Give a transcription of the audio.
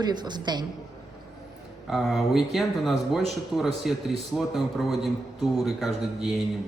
В день? А уикенд у нас больше туров, все три слота мы проводим туры каждый день.